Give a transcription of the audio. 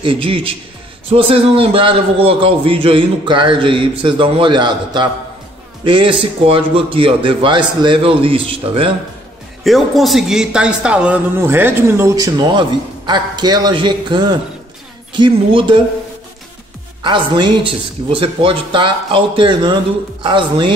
Edit. Se vocês não lembrarem, eu vou colocar o vídeo aí no card aí para vocês darem uma olhada, tá? Esse código aqui, ó, Device Level List, tá vendo? Eu consegui estar instalando no Redmi Note 9 aquela Gcam que muda as lentes, que você pode estar alternando as lentes.